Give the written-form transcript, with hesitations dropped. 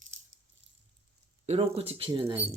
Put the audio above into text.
이런 꽃이 피는 아이.